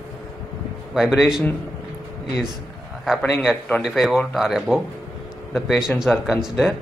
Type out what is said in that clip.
Vibration is happening at 25 volt or above, the patients are considered.